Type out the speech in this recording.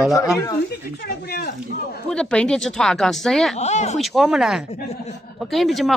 好了啊。我这本地只团刚生，他会敲么呢？他根本就没。